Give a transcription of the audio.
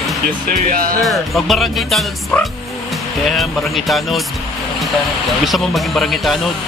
Yes, sir. Yeah. Pag barangay tanod, kaya barangay tanod. Gusto mo maging barangay tanod?